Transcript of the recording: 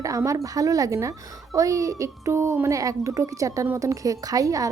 আমার ভালো লাগে না, ওই একটু মানে এক দুটো কি চারটার মতন খেয়ে খাই। আর।